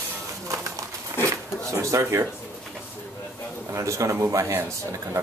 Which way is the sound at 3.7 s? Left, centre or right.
Right.